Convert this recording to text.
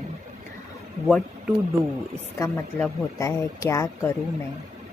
What to do, इसका मतलब होता है क्या करूँ मैं।